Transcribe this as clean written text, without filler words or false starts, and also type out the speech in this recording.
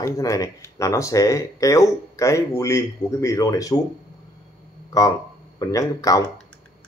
Như thế này này là nó sẽ kéo cái volume của cái micro này xuống. Còn mình nhấn nút cộng.